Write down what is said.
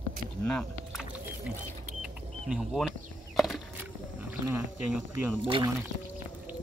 ចំណាប់នេះបងប្អូននេះចេញមកភ្លៀងដំបូងនេះ។